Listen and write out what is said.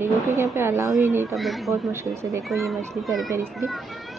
क्योंकि यहाँ पे अलाउ ही नहीं था, बट बहुत मुश्किल से देखो ये मछली प्यारी प्यारी सी।